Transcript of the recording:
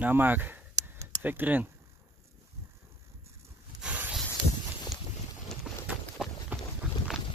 Nou maak, fik erin.